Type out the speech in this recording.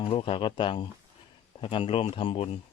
ลูกขาก็ต่าง พากันร่วมทำบุญ